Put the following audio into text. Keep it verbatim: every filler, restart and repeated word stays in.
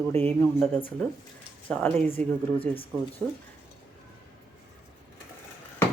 కూడా ఏమీ ఉండదు అసలు. చాలా ఈజీగా గ్రో చేసుకోవచ్చు.